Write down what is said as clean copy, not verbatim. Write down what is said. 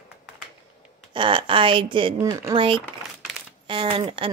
that I didn't like, and an